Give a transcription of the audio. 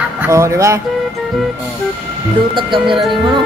Oh, di ba? Oh. Dutak kamera nimo no.